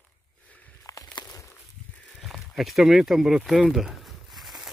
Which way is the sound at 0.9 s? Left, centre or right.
Left.